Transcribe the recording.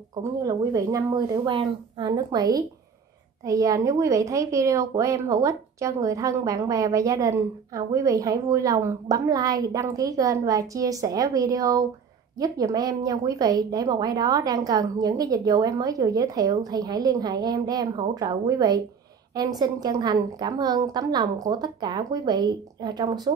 cũng như là quý vị 50 tiểu bang nước Mỹ. Thì nếu quý vị thấy video của em hữu ích cho người thân, bạn bè và gia đình, quý vị hãy vui lòng bấm like, đăng ký kênh và chia sẻ video giúp dùm em nha quý vị, để một ai đó đang cần những cái dịch vụ em mới vừa giới thiệu thì hãy liên hệ em để em hỗ trợ quý vị. Em xin chân thành cảm ơn tấm lòng của tất cả quý vị trong suốt.